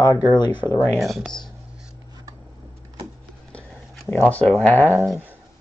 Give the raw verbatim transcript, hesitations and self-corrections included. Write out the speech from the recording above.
Todd Gurley for the Rams. We also have